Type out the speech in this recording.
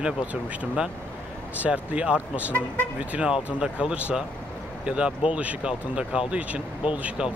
Batırmıştım ben. Sertliği artmasın, vitrin altında kalırsa ya da bol ışık altında kaldığı için bol ışık altında.